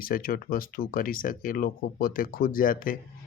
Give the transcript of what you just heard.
સચોટ વસ્તુ કરી શકે લોકો પોતે ખુદ જાતે.